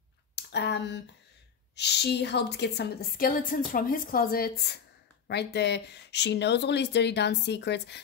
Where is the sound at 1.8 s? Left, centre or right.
Left.